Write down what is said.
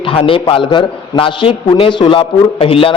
Thane, Palghar, Nashik, Pune, Solapur, Ahilyanagar.